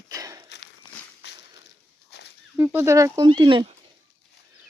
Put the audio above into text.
বিপদের আর কমতি নেই।